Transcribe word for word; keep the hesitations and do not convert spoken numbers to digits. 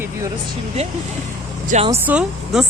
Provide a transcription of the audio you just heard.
Ediyoruz şimdi. Cansu nasıl?